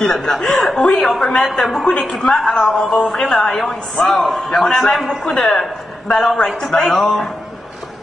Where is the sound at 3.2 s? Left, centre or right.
Centre.